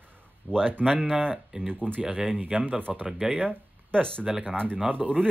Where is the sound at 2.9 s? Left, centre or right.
Centre.